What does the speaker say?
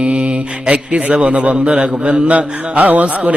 একটি জবান বন্ধ রাখবেন না, আওয়াজ করে।